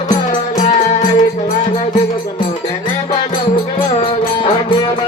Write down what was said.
बोला, इथं वाघ दिवस मोठ्याने बोला.